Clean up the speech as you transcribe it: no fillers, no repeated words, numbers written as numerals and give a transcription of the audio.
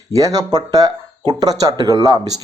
ஏகப்பட்ட குற்றச்சாட்டுகள்லாம்.